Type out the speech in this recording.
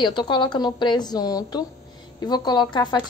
Eu tô colocando o presunto e vou colocar a fatia.